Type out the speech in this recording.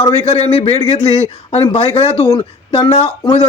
नार्वेकर यांनी भेट घेतली आणि भायखळ्यातून त्यांना उमेदवारी.